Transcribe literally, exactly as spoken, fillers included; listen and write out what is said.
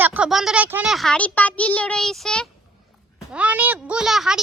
দেখো বন্ধুরা, এখানে হাঁড়ি পাতিল রয়েছে, অনেকগুলো হাঁড়ি।